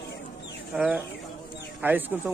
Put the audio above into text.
High school so.